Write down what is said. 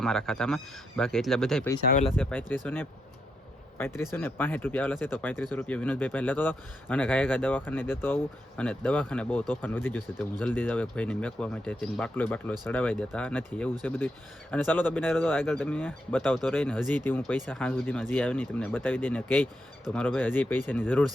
મારા ખાતામાં. બાકી એટલા બધા પૈસા આવેલા છે, 3565 રૂપિયા આવેલા છે. તો 3500 રૂપિયા વિનોદભાઈ પાસે લેતો હતો અને ઘાયે ઘા દવાખાને દેતો આવું. અને દવાખાને બહુ તોફાન વધી જશે, તો હું જલ્દી જાઉં એક ભાઈને મેકવા માટે, તેને બાટલો બાટલો ચડાવાઈ દેતા નથી, એવું છે બધું. અને ચાલો તો બિના રહો, આગળ તમને બતાવતો રહીને. હજી તે હું પૈસા સાંજ સુધીમાં જે આવે નહીં તમને બતાવી દઈને કહી તો મારો ભાઈ હજી પૈસાની જરૂર છે.